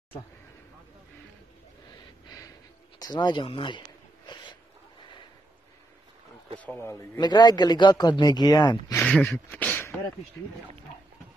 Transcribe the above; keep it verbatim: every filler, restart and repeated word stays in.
Ez nagyon nagy. Ez halálig. Még reggelig akad még ilyen. Gyere, Pisti, ide!